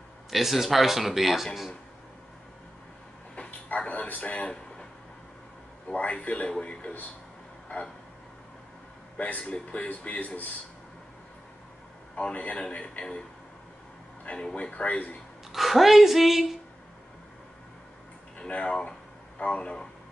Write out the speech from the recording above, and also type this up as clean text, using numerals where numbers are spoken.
It's his personal business. I can understand why he feel that way, because I basically put his business on the internet and it went crazy. Crazy. And now, I don't know.